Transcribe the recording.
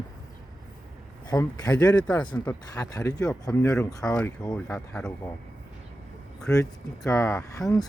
봄, 계절에 따라서는 또 다 다르죠. 봄, 여름, 가을, 겨울 다 다르고. 그러니까 항상.